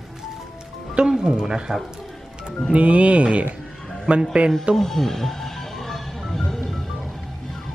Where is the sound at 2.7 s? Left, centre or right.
Right.